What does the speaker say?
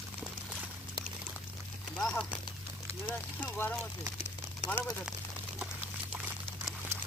বাহ, গরম আছে, ভালো করে।